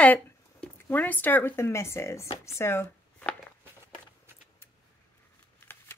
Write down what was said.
But we're going to start with the misses. So